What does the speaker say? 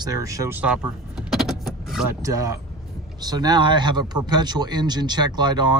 There, showstopper. But so now I have a perpetual engine check light on.